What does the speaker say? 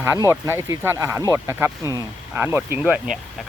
อาหารหมดนะ FC ท่านอาหารหมดนะครับอาหารหมดจริงด้วยเนี่ยนะ